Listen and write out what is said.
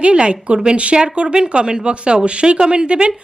Like করবেন, share করবেন, comment বক্সে অবশ্যই কমেন্ট দেবেন।